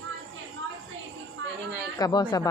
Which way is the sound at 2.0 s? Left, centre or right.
Centre.